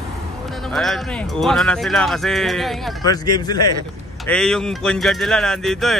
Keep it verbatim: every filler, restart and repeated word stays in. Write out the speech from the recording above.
Una na muna Ayan, kami. una na sila kasi first game sila eh. Eh yung point guard nila nandito eh.